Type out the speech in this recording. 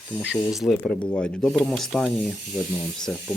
Тому що вузли перебувають в доброму стані, видно, вон все.